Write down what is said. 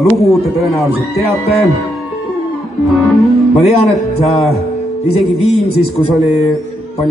Lugu te tõenäoliselt teate. Ma tean, et isegi Viimsis, kus oli palju.